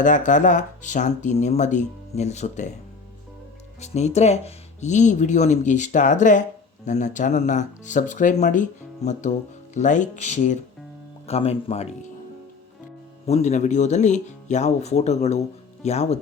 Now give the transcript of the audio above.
ಸದಾಕಾಲ ಶಾಂತಿ ನೆಮ್ಮದಿ ನೆಲೆಸುತ್ತೆ. ಸ್ನೇಹಿತರೆ, ಈ ವಿಡಿಯೋ ನಿಮಗೆ ಇಷ್ಟ ಆದರೆ ನನ್ನ ಚಾನಲ್ನ ಸಬ್ಸ್ಕ್ರೈಬ್ ಮಾಡಿ ಮತ್ತು like, share, comment ಮಾಡಿ. ಮುಂದಿನ ವಿಡಿಯೋದಲ್ಲಿ ಯಾವ ಫೋಟೋಗಳು ಯಾವ.